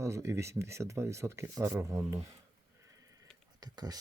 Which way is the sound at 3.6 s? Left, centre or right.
Right.